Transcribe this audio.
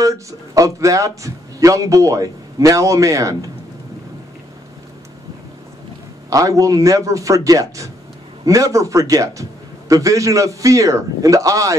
Words of that young boy, now a man, I will never forget, never forget the vision of fear in the eyes.